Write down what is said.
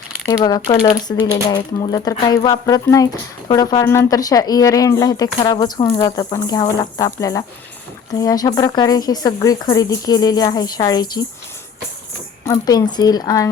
हे बघा, कलर्स दिलेले आहेत. मुलं तर काही वापरत नाही, थोडंफार नंतर इयर एंडला हे ते खराबच होऊन जातं, पण घ्यावं लागतं आपल्याला. तर अशा प्रकारे ही सगळी खरेदी केलेली आहे शाळेची, पेन्सिल आणि.